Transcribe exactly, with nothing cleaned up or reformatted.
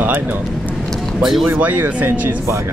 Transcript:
I know. Why, why, why you saying cheeseburger?